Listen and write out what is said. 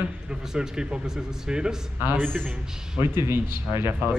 Professor de K-pop às sextas-feiras, 8h20. 8h20, aí já fala.